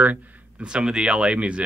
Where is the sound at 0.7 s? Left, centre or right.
Centre.